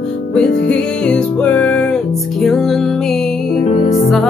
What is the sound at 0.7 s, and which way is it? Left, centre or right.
Music, centre.